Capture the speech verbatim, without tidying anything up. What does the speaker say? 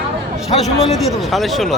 সাড়ে ষোলো হলে দিয়ে দেবো। সাড়ে ষোলো।